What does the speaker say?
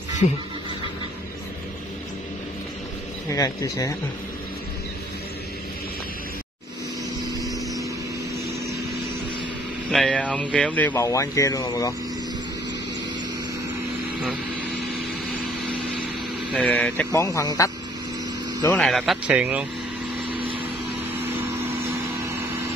Chia sẻ. Này ông kia ông đi bầu qua anh kia luôn rồi bà con. Này là chắc bón phân tách. Lúa này là tách xiền luôn.